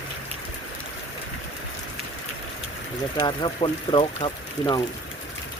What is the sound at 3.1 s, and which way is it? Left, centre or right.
Speech, left.